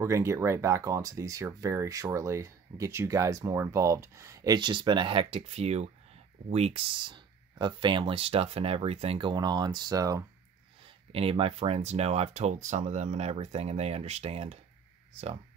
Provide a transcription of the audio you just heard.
We're going to get right back onto these here very shortly and get you guys more involved. It's just been a hectic few weeks of family stuff and everything going on. So any of my friends know I've told some of them and everything, and they understand. So.